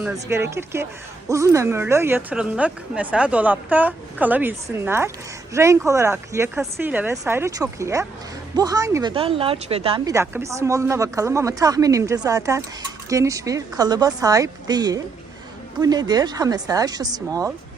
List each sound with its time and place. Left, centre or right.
0.0 s a woman's voice: centre
10.2 s a woman's voice: centre